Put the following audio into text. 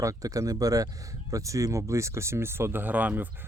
Практика не бере. Працюємо близько 700 грамів.